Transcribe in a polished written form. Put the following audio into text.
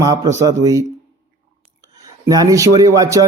महाप्रसाद होईल. ज्ञानेश्वरी वाचन.